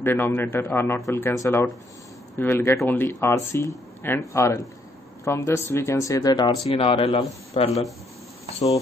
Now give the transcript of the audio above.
Denominator R naught will cancel out. We will get only RC and RL. From this we can say that RC and RL are parallel. So